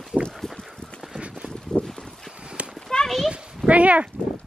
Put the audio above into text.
Daddy! Right here.